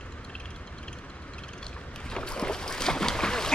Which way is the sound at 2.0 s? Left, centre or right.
Left.